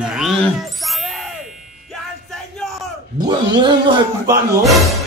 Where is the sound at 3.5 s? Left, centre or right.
Centre.